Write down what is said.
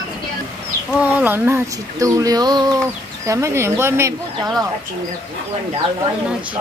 Ô, lọ na chỉ tu liu. Cái mấy chuyện bôi mẹ bút cho lọ. Na chỉ.